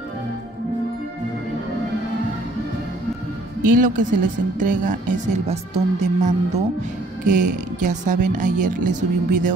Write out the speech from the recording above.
Y lo que se les entrega es el bastón de mando, que ya saben, ayer les subí un video.